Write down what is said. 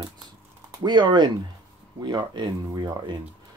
We are in. We are in. We are in.